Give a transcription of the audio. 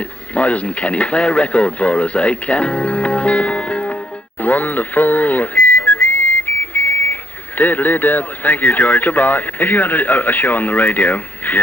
Why doesn't Kenny play a record for us, eh, Ken? Wonderful. Diddly-dip. Thank you, George. Goodbye. If you had a show on the radio,